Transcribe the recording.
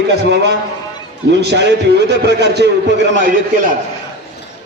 विकास व्हावा म्हणून शाळेत विविध प्रकारचे उपक्रम आयोजित केला.